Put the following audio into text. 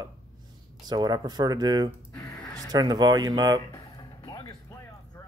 So what I prefer to do is turn the volume up.